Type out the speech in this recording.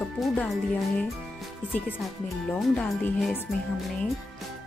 कपूर डाल दिया है, इसी के साथ में लौंग डाल दी है इसमें हमने।